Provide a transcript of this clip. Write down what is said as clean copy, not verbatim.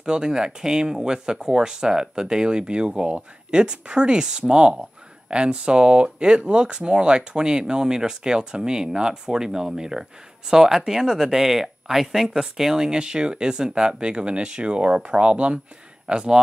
Building that came with the core set, the Daily Bugle, it's pretty small. And so it looks more like 28 millimeter scale to me, not 40 millimeter. So at the end of the day, I think the scaling issue isn't that big of an issue or a problem, as long